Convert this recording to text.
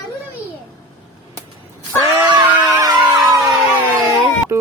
Two.